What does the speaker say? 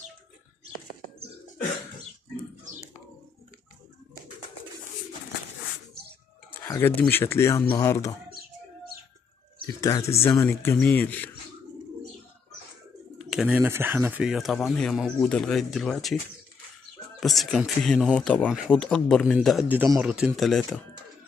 الحاجات دي مش هتلاقيها النهاردة، دي بتاعت الزمن الجميل. كان هنا في حنفية طبعا هي موجودة لغاية دلوقتي، بس كان في هنا هو طبعا حوض أكبر من ده، قد ده مرتين تلاتة.